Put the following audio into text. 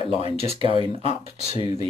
Line just going up to the